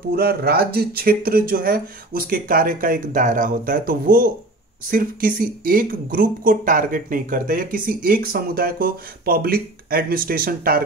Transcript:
पूरा राज्य क्षेत्र जो है उसके कार्य का एक दायरा होता है। तो वो सिर्फ किसी एक ग्रुप को टारगेट नहीं करता या किसी एक समुदाय को पब्लिक एडमिनिस्ट्रेशन